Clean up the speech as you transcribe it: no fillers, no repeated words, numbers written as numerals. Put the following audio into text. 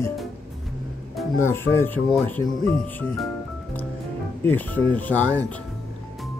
На 6-8 инчей. Их срезают.